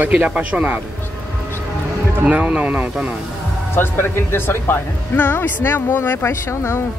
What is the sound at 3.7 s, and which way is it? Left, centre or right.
A woman's voice, left.